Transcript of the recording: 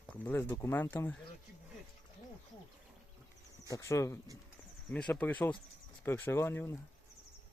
Кобили з документами. Так що Міша прийшов з першеронів.